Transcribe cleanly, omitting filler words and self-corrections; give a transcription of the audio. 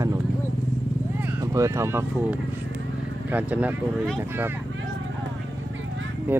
นุน อำเภอทองผาภูมิ กาญจนบุรีนะครับ นี่